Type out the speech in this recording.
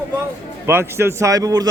Bak işte sahibi burada.